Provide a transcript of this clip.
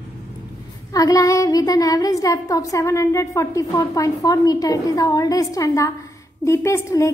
अगला है with an average depth of 744.4 metre it is the oldest and the deepest lake.